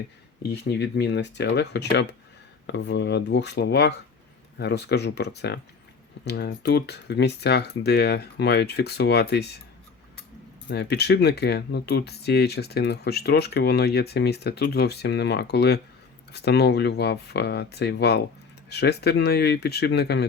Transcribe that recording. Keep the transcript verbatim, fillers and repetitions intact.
Їхні відмінності, але хоча б в двох словах розкажу про це. Тут в місцях, де мають фіксуватись підшипники, ну тут з цієї частини хоч трошки воно є, це місце, тут зовсім нема. Коли встановлював цей вал шестернею і підшипниками,